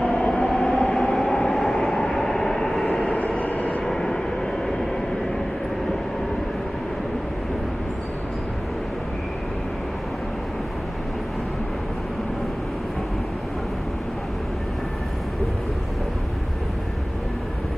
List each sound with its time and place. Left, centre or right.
0.1 s train: centre
2.8 s vehicle: left
3.8 s vehicle: centre